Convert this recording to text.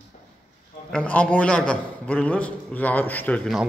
Yəni aboylar da vurulur. Uzağa 3-4 gün.